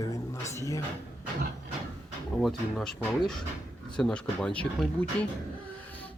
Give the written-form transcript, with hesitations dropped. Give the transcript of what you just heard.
Він у нас є. От він, наш малыш. Це наш кабанчик майбутній.